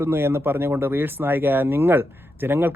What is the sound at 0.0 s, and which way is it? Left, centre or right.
Speech, right.